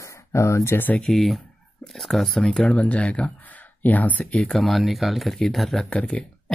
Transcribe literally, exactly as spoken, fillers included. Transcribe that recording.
जैसे कि इसका समीकरण बन जाएगा, यहाँ से ए का मान निकाल करके इधर रख करके।